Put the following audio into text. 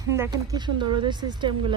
দেখেন কি সুন্দর ওদের সিস্টেমগুলো।